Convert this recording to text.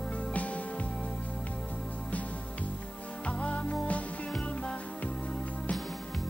Aamu on kylmä.